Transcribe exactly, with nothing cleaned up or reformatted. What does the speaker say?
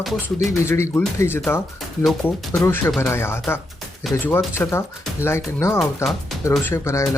કલાકો સુધી વીજળી ગુલ થઈ જતા લોકો રોષે ભરાયા હતા. રજૂઆત છતાં લાઇટ ન આવતા રોષે ભરાયેલા.